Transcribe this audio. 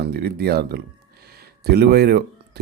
మంది విద్యార్థులు.